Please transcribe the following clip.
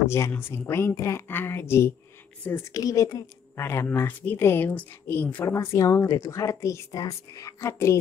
Ya no se encuentra allí. Suscríbete para más videos e información de tus artistas, actrices.